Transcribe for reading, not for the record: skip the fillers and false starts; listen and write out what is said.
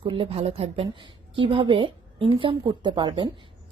করলে ভালো থাকবেন, কিভাবে ইনকাম করতে পারবেন।